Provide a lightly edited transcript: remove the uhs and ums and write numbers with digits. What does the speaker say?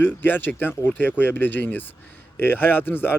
Gerçekten ortaya koyabileceğiniz, hayatınızda